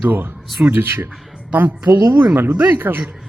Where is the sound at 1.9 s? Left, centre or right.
Right.